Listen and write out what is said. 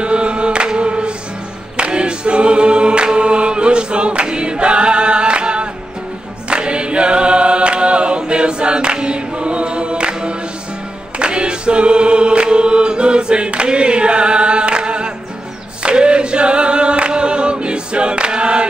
Cristo nos convida. Venham, meus amigos, Cristo nos envia. Sejam missionários.